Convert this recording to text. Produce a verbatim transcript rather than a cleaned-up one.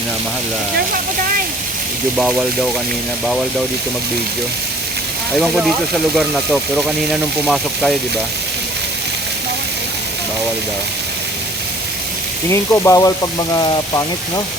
Minamahal, ah, medyo bawal daw kanina. Bawal daw dito mag-video. Ewan ko dito sa lugar na to. Pero kanina nung pumasok tayo, di ba? Bawal daw. Tingin ko bawal pag mga pangit, no?